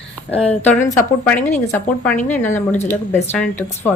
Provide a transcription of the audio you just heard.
தொடர்ந்து சப்போர்ட் பண்ணுங்க. நீங்கள் சப்போர்ட் பண்ணிங்கன்னா என்னால் முடிஞ்ச அளவுக்கு பெஸ்ட்டான ட்ரிக்ஸ்.